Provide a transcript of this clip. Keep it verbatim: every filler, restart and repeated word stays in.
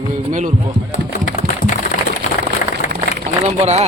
மேலூர் போ. அங்கே தான் போகிறா.